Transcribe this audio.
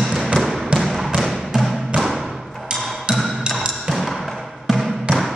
(no speech)